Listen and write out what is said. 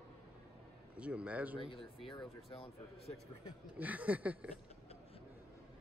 Could you imagine? Regular Fieros are selling for 6 grand.